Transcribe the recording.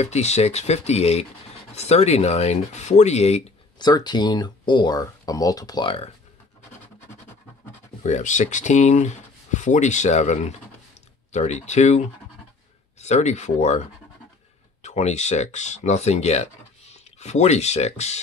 56, 58, 39, 48, 13, or a multiplier. We have 16, 47, 32, 34, 26. Nothing yet. 46.